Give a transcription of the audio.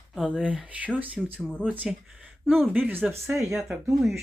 Але щось їм в цьому році, ну, більш за все, я так думаю,